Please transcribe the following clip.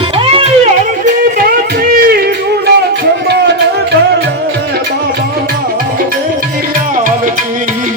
હરજી બાકી રૂડા સમારે ભલે બાબા રામદેવની આરતી.